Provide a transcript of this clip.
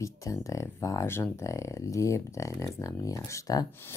bitan, da je važan, da je lijep, da je ne znam ni ja šta.